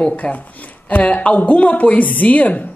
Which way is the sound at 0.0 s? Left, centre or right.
Left.